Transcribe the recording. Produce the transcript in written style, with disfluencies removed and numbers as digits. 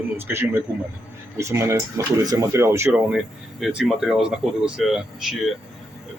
Ну, скажімо, як у мене. Ось у мене знаходяться матеріали. Вчора ці матеріали знаходилися ще.